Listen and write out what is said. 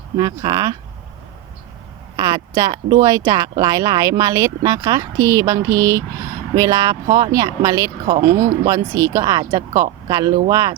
นะคะ อาจจะด้วยจากหลายๆเมล็ดนะคะ ที่บางที เวลาเพาะเนี่ยเมล็ดของบอนสีก็อาจจะเกาะกันหรือว่า